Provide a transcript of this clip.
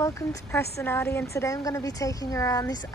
Welcome to Preston Audi, and today I'm going to be taking you around this